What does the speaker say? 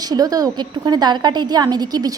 ছিল, তো ওকে একটুখানি দাঁড় কাটিয়ে দিয়ে আমি দেখি।